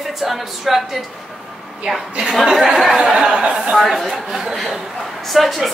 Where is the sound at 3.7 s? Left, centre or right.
Centre.